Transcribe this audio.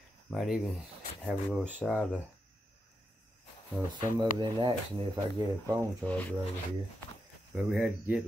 Might even have a little shot of some of it in action if I get a phone charger over here. But we had to get